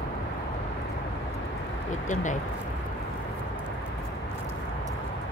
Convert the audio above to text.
เฮ็ดจั่งใด